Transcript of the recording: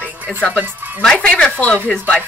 And stuff. But my favorite flow of his by